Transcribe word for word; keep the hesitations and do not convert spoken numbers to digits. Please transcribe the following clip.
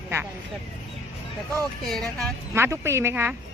ค่ะ แต่แต่ก็โอเคนะคะ มาทุกปีไหมคะ